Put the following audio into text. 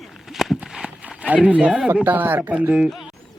அருமையாக வீசப்பட்ட பந்து.